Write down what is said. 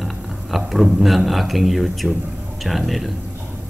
Approve na ang aking YouTube channel.